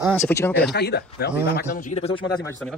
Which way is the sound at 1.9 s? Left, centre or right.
Centre.